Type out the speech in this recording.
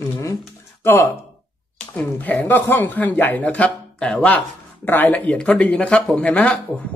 ก็ แผงก็ค่อนข้างใหญ่นะครับแต่ว่ารายละเอียดเขาดีนะครับผมเห็นไหมฮะโอ้โห